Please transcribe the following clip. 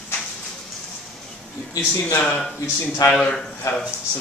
You've seen Tyler have some.